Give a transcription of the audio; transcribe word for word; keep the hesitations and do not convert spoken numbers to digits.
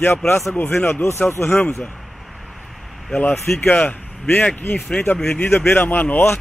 Aqui é a Praça Governador Celso Ramos, ó. Ela fica bem aqui em frente à Avenida Beira-Mar Norte.